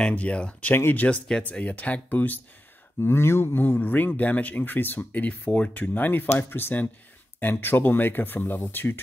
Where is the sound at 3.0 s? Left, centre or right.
Left.